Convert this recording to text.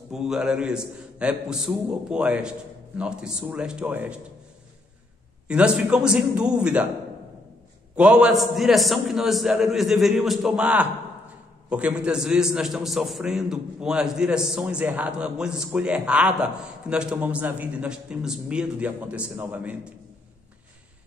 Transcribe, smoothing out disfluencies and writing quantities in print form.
Aleluia, né, para o sul ou para o oeste, norte, sul, leste, oeste. E nós ficamos em dúvida qual a direção que nós, aleluia, deveríamos tomar. Porque muitas vezes nós estamos sofrendo com as direções erradas, algumas escolhas erradas que nós tomamos na vida e nós temos medo de acontecer novamente.